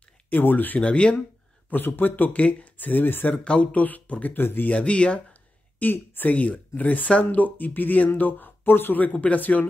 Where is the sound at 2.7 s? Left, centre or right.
Left.